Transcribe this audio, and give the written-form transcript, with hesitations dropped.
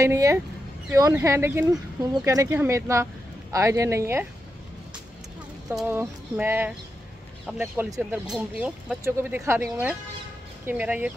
नहीं है, प्योन है, लेकिन वो कहने कि हमें इतना आइडिया नहीं है। तो मैं अपने कॉलेज के अंदर घूम रही हूँ, बच्चों को भी दिखा रही हूँ मैं कि मेरा ये।